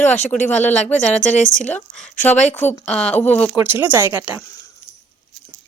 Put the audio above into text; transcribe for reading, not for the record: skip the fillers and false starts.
আশা করি ভালো লাগবে। যারা যারা এসেছিল সবাই খুব উপভোগ করছিল জায়গাটা।